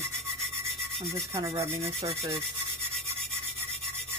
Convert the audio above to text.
I'm just kind of rubbing the surface.